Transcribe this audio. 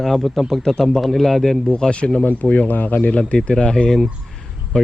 Abot ng pagtatambak nila, then bukas yun naman po yung kanilang titirahin. Or